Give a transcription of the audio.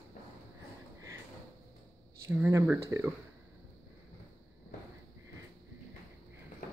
Shower number 2.